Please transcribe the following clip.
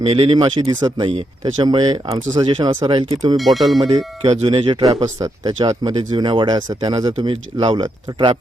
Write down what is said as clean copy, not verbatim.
मेलेली माशी दिसत नाहीये. त्याच्यामुळे आमचं सजेशन असं राहील की तुम्ही बॉटलमध्ये किंवा जुने जे ट्रॅप असतात त्याच्या आतमध्ये जुन्या वड्या असतात त्यांना जर तुम्ही लावलात तर ट्रॅप.